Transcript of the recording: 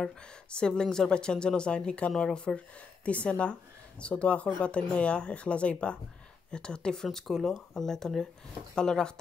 সিবলিংসর বাচ্চাইন যেন যাইন, হিখানো আর অফার দিছে না। সো দোয়া করবা তাইন নয়া একলা যাইবা, এটা ডিফারেন্ট স্কুলও, আল্লাহ তানরে ভালা রাখতা।